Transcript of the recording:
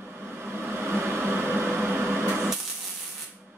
(no speech)